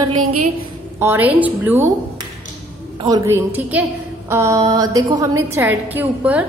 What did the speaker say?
लेंगे, orange, blue और green, ठीक है। देखो हमने थ्रेड के ऊपर।